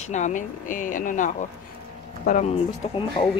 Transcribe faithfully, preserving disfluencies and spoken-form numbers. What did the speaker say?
Namin. Eh, ano na ako. Parang gusto ko makauwi.